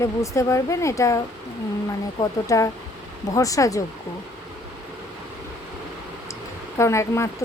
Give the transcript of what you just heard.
বুঝতে পারবেন এটা মানে কতটা ভরসাযোগ্য, কারণ একমাত্র।